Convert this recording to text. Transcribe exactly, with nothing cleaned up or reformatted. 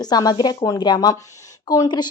സമഗ്ര കൂൺഗ്രാമം. കൂൺകൃഷി.